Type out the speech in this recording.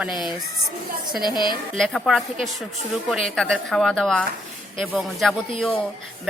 স্নেহে লেখাপড়া থেকে শুরু করে তাদের খাওয়া দাওয়া এবং যাবতীয়।